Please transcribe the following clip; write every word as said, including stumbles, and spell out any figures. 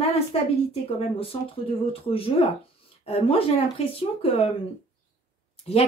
A l'instabilité quand même au centre de votre jeu. Euh, moi, j'ai l'impression que euh, il y a